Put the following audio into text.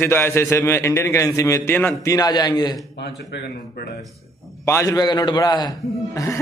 तो ऐसे ऐसे में इंडियन करेंसी में तीन तीन आ जाएंगे। 5 रुपए का नोट बड़ा है इससे। 5 रुपए का नोट बड़ा है।